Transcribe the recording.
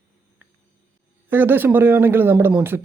ഏകദേശം പറയുകയാണെങ്കിൽ നമ്മുടെ മുനിസിപ്പൽ